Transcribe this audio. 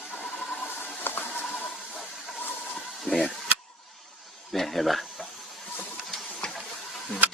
เนี่ย เห็นปะ